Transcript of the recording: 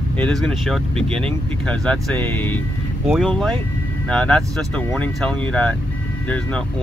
It is going to show at the beginning because that's a oil light. Now that's just a warning telling you that there's no